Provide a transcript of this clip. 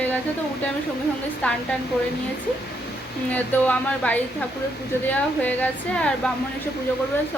গেছে, তো উঠে আমি সঙ্গে সঙ্গে স্নান টান করে নিয়েছি। তো আমার বাড়ির ঠাকুরের পুজো দেওয়া হয়ে গেছে, আর ব্রাহ্মণ এসে পুজো করবে।